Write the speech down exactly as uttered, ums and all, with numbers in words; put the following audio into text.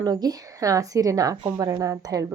ಹೋಗಿ ಆ ಸೀರೆನ ಹಾಕೊಂಬರೋಣ ಅಂತ ಹೇಳ್ಬಿಟ್ಟು.